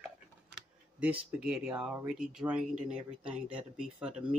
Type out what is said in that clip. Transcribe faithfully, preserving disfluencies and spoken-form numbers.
This spaghetti I already drained and everything. That'll be for the meat.